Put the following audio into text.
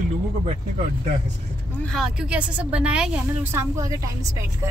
लोगों को बैठने का अड्डा है शायद। हाँ, क्योंकि ऐसा सब बनाया गया है ना, लोग शाम को आकर टाइम स्पेंड कर।